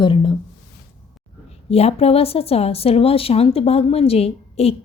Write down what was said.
करणं. या प्रवासाचा सर्वात शांत भाग म्हणजे एक.